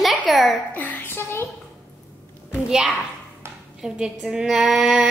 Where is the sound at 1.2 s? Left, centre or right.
Left.